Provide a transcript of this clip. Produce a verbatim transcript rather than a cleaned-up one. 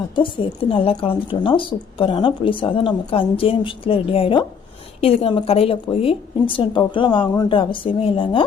சேர்த்து நல்லா கலந்துட்டோம்னா சூப்பரான புளி சாதம் நமக்கு அஞ்சே நிமிஷத்தில் ரெடி ஆகிடும். இதுக்கு நம்ம கடையில் போய் இன்ஸ்டன்ட் பவுடர்லாம் வாங்கணுன்ற அவசியமே இல்லைங்க.